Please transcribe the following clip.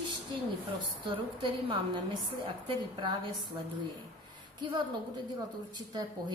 Čištění prostoru, který mám na mysli a který právě sleduji. Kyvadlo bude dělat určité pohyby.